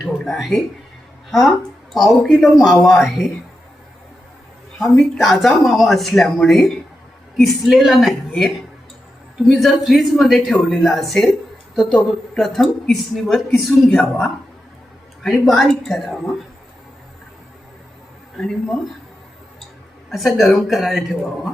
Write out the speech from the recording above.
ठेवला आहे. हा पाव किलो मावा आहे. हा मी ताजा मावा असल्यामुळे किसलेला नाही आहे. तुम्ही जर फ्रीजमध्ये ठेवलेला असेल तर तो प्रथम किसणीवर किसून घ्यावा आणि बारीक करावा आणि मग असं गरम करायला ठेवावा.